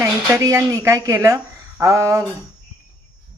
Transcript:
नाही तरी यांनी काय केलं?